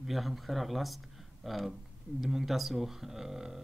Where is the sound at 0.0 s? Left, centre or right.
Centre.